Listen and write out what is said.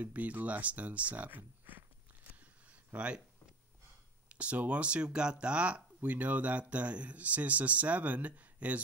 Be less than 7, right? So once you've got that, we know that since the 7 is